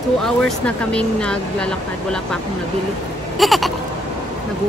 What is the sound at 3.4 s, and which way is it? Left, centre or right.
Bleat, centre.